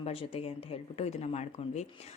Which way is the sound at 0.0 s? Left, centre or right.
Left.